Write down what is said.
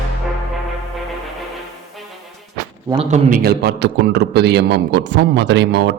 வணக்கம். நீங்கள் பார்த்து கொண்டிருப்பது எம்எம் கோட் ஃபார்ம். மதுரை மாவட்டம்.